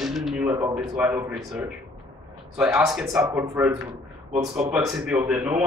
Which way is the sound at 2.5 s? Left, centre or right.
Centre.